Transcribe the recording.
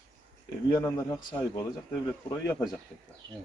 Viyananlar hak sahibi olacak. Devlet burayı yapacak tekrar. Evet.